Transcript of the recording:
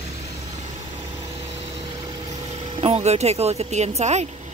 And we'll go take a look at the inside.